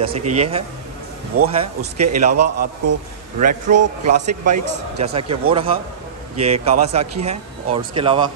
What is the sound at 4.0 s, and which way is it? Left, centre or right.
A man's voice, right.